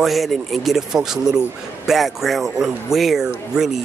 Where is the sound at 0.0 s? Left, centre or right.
Centre.